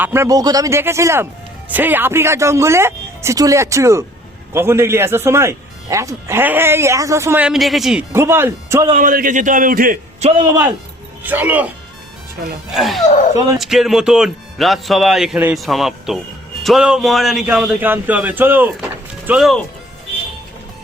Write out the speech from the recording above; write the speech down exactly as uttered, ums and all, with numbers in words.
আপনার বউকে তো আমি দেখেছিলাম, সেই আফ্রিকার জঙ্গলে সে চলে যাচ্ছিল। কখন দেখলি? আসার সময়? এক- হ্যাঁ হ্যাঁ, এই আসবার সময় আমি দেখেছি। গোপাল, চলো, আমাদেরকে যেতে হবে উঠে। চলো গোপাল, চলো চলো। আজকের মতন রাজসভা এখানেই সমাপ্ত। চলো, মহারানীকে আমাদেরকে আনতে হবে। চলো চলো।